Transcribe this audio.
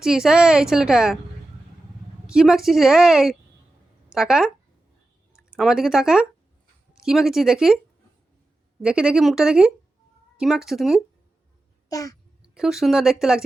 এই ছেলেটা কি মাখছিস রে? এই তাকা, আমার দিকে তাকা, কি মাখছিস দেখি দেখি দেখি মুখটা দেখি, কি মাখছো তুমি? খুব সুন্দর দেখতে লাগছে।